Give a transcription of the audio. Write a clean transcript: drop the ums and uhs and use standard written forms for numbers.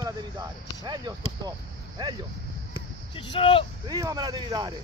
Me la devi dare. Meglio sto stop. Meglio. Sì, ci sono. Prima me la devi dare.